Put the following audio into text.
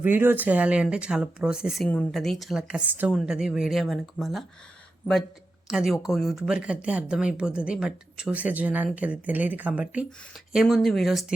Video చేయాలి అంటే చాలా ప్రాసెసింగ్ ఉంటుంది, చాలా కష్టం ఉంటుంది వీడియో వెనకమాల. బట్ అది ఒక యూట్యూబర్కి అయితే అర్థమైపోతుంది, బట్ చూసే జనానికి అది తెలియదు. కాబట్టి ఏముంది, వీడియోస్.